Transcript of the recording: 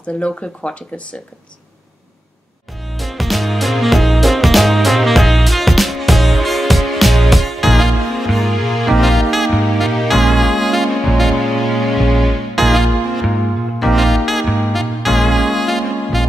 The local cortical circuits.